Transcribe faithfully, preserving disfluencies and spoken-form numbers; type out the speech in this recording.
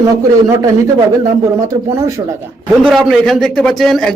Knock করে এই নটটা নিতে পারবেন, দাম পড়বে মাত্র পনেরোশো টাকা। বন্ধুরা, আপনি এখানে দেখতে পাচ্ছেন।